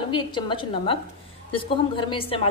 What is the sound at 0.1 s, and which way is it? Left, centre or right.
A woman's voice, centre.